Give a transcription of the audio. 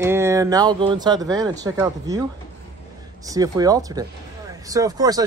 And now I'll go inside the van and check out the view, see if we altered it. So of course I